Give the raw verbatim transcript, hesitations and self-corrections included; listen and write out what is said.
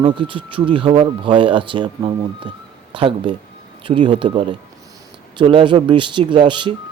কিছু চুরি হওয়ার ভয় আছে আপনার মধ্যে থাকবে, চুরি হতে পারে। চলে আসবো বৃশ্চিক রাশি।